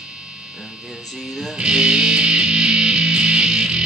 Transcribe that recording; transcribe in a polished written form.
I can see the